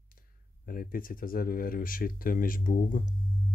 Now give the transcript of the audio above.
Mert egy picit az előerősítőm is búg.